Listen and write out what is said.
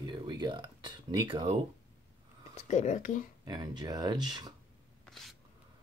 Here we got Nico. It's a good rookie. Aaron Judge.